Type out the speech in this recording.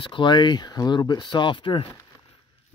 Clay a little bit softer.